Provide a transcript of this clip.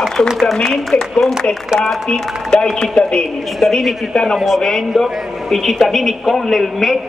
Assolutamente contestati dai cittadini. I cittadini si stanno muovendo, i cittadini con l'elmetto.